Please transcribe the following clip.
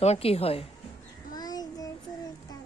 তোমার কি হয়?